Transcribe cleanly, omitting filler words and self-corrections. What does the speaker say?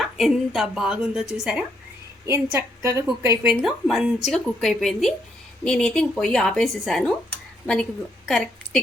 ఎంత బాగుందో చూసారా, ఎంత చక్కగా కుక్ అయిపోయిందో, మంచిగా కుక్ అయిపోయింది. నేనైతే ఇంక పొయ్యి ఆపేసేసాను. మనకి కరెక్ట్.